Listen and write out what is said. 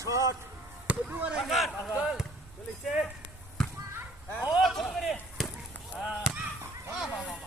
Shot. চলেছে। ও, ছোট করে।